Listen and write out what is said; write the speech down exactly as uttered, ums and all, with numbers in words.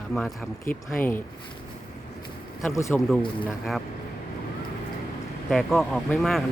มาทำคลิปให้ ท่านผู้ชมดูนะครับ แต่ก็ออกไม่มาก